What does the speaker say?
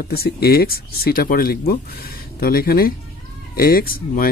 পারতেছি এক্স, সিটা পরে লিখবো, তাহলে এখানে এক্স।